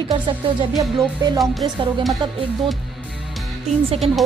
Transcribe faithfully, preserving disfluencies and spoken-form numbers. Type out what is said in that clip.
कर सकते हो। जब भी आप ग्लोब पे लॉन्ग प्रेस करोगे, मतलब एक दो तीन सेकेंड।